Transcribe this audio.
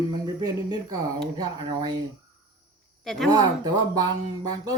มันเปรี้ยวๆนิดๆก็รสชาติอร่อย แต่ถ้า แต่ว่าบางต้น